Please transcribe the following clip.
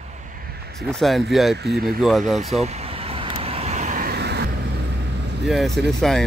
See the sign VIP, my viewers and sub. Yeah, see the sign.